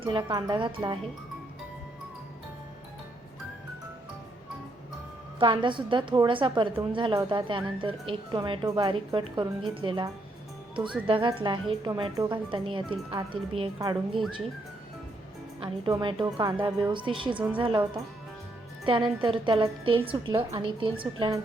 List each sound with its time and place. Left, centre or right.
0.0 s a woman's voice: centre
5.4 s a woman's voice: centre
15.6 s a woman's voice: centre